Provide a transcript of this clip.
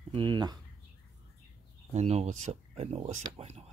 Nah. I know what's up. I know what's up. I know.